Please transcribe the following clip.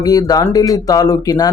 ದಾಂಡೇಲಿ ತಾಲೂಕಿನ.